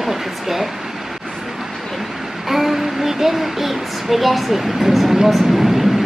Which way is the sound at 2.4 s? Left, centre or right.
Centre.